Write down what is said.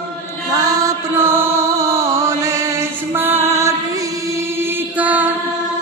La prole smarrita.